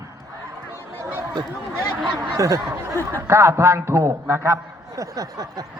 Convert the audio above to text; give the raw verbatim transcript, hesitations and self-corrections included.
ค่าทางถูกนะครับ